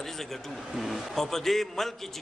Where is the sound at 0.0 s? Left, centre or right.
Centre.